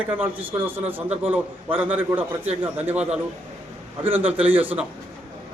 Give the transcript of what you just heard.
కార్యక్రమాలు తీసుకొని వస్తున్న సందర్భంలో వారందరికీ కూడా ప్రత్యేకంగా ధన్యవాదాలు, అభినందనలు తెలియజేస్తున్నాం.